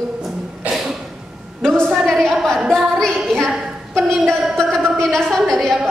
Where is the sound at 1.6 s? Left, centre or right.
Centre.